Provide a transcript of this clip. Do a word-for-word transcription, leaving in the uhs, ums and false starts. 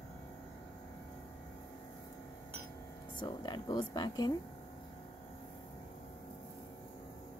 So that goes back in.